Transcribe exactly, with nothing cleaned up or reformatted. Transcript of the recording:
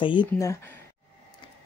سيدنا.